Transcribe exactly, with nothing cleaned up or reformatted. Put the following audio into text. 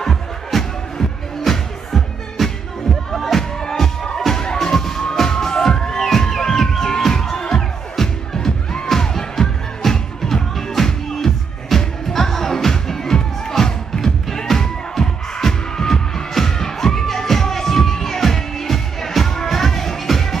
Uh-oh. You can do it. You can do it. You can do it. All right. Be careful.